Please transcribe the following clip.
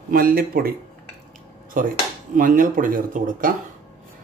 മഞ്ഞൾപ്പൊടി ചേർത്ത് കൊടുക്കാം.